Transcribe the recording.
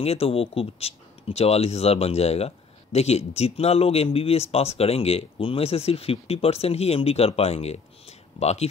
तो वो खूब 44,000 बन जाएगा। देखिए, जितना लोग MBBS पास करेंगे उनमें से सिर्फ 50% ही MD कर पाएंगे, बाकी।